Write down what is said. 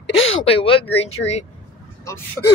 Wait, what green tree?